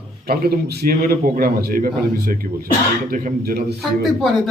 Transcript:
কালকে তো সিএম এর প্রোগ্রাম আছে, এই ব্যাপারে বিষয়ে কি বলছেন? কালকে তো এখানে জেলাতে সিএম থাকতে পারে।